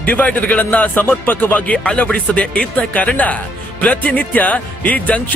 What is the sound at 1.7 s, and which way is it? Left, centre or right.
Speech, centre.